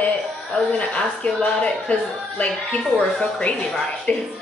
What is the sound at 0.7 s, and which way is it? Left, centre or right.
A woman's voice, left.